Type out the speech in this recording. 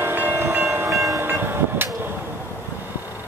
(no speech)